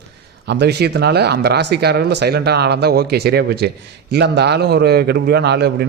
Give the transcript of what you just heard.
அந்த விஷயத்தினால அந்த ராசிக்காரர்கள் சைலண்டான ஆளாக இருந்தால் ஓகே, சரியாக போச்சு. இல்லை அந்த ஆளும் ஒரு கெடுபடியான ஆள் அப்படின்னா.